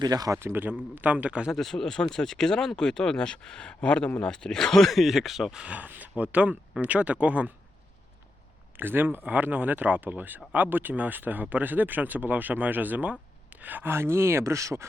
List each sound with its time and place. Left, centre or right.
0.0 s a man's voice: right
0.3 s speech: right
1.5 s speech: centre
5.7 s speech: right
8.7 s speech: right
13.9 s speech: right